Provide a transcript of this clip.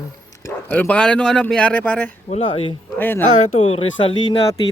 Anong pangalan nung ano, may-ari pare? Wala eh. Ayan na. Ah, ito, Rizalina T.